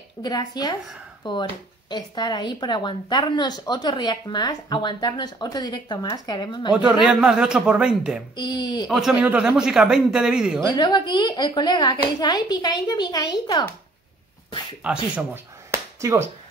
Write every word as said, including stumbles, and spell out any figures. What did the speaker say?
Gracias por estar ahí, por aguantarnos otro react más, aguantarnos otro directo más que haremos mañana. Otro react más de ocho por veinte. Y ocho minutos de música, veinte de vídeo, ¿eh? Y luego aquí el colega que dice: "Ay, picadito, picadito". Así somos. Chicos,